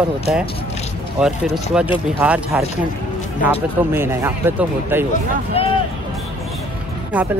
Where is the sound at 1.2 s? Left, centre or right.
Centre.